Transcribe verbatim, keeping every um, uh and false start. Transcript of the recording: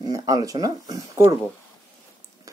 আলোচনা করব।